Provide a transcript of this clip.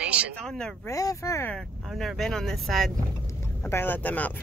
It's on the river. I've never been on this side. I better let them out.